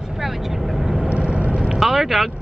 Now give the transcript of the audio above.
She probably chewed them. All our dog